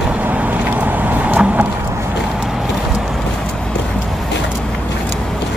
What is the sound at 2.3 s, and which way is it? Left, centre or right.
Vehicle, centre.